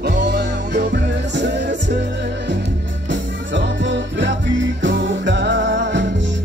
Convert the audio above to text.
Wolę dobre serce, co potrafi kochać.